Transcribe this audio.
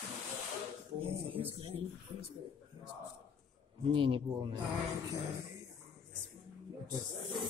Не, не полная.